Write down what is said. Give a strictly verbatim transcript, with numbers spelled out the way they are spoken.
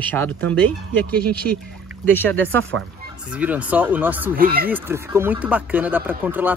Fechado também, e aqui a gente deixa dessa forma. Vocês viram só o nosso registro, ficou muito bacana, dá pra controlar.